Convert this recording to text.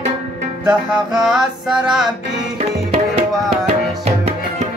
د هغه سره بیخي مهربان شوی.